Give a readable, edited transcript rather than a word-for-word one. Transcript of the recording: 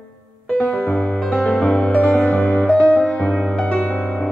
(no speech)